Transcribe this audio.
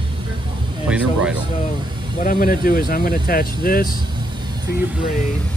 Planer bridle. So what I'm going to do is I'm going to attach this to your braid.